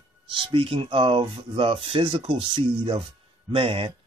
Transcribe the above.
Speaking of the physical seed of man.